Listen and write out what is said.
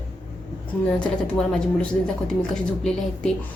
चला तर तुम्हाला माझी मुलंसुद्धा दाखवते मी कशी झोपलेली आहेत ते.